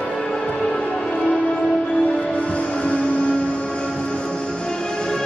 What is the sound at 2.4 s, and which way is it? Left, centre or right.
Music, left.